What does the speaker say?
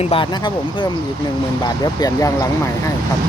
บาทนะครับผมเพิ่มอีก10,000 บาทเดี๋ยวเปลี่ยนยางหลังใหม่ให้ครับ